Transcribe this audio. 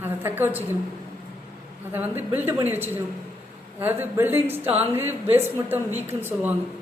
அதை தக்க வச்சுக்கணும், அதை வந்து பில்டு பண்ணி வச்சுக்கணும். அதாவது பில்டிங் ஸ்ட்ராங்கு பேஸ்மெண்ட்டம் வீக்குன்னு சொல்லுவாங்க.